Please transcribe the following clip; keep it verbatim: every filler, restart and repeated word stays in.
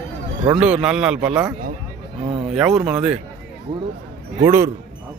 రెండు నాలుగు నాలుగు పళ్ళ. యా ఊరు మనది? గూడూరు.